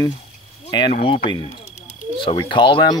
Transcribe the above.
And whooping. So we call them.